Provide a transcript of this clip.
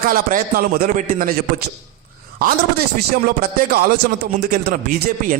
రకాల ప్రయత్నాలు మొదలుపెట్టిందనే చెప్పొచ్చు. ఆంధ్రప్రదేశ్ విషయంలో ప్రత్యేక ఆలోచనతో ముందుకెళ్తున్న బీజేపీ.